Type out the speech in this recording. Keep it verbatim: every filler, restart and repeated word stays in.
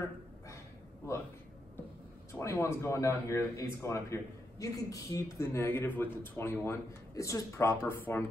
Look, twenty-one's going down here, the eight's going up here. You can keep the negative with the twenty-one. It's just proper form.